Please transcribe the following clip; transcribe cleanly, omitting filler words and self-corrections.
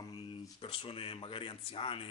persone magari anziane.